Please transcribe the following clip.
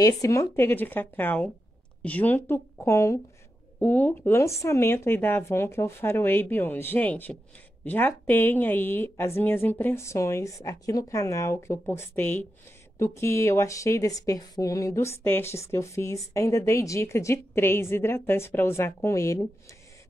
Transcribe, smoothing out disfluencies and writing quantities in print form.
Esse manteiga de cacau junto com o lançamento aí da Avon, que é o Faraway Beyond. Gente, já tem aí as minhas impressões aqui no canal que eu postei do que eu achei desse perfume, dos testes que eu fiz. Ainda dei dica de 3 hidratantes para usar com ele.